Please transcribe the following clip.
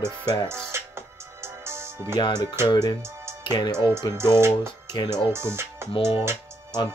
Artifacts. Behind the curtain, can it open doors? Can it open more?